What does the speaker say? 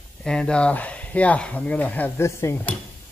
And yeah, I'm gonna have this thing.